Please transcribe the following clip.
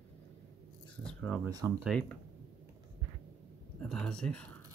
This is probably some tape, adhesive.